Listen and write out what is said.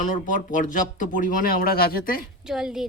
পর পর্যাপ্ত পরিমাণে আমরা গাছেতে জল দিয়ে।